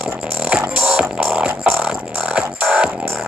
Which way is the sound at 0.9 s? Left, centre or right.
Right.